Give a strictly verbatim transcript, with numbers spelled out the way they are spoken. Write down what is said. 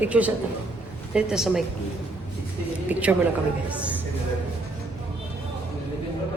Picture sa to. Dito sa mic. Picture muna kami, guys.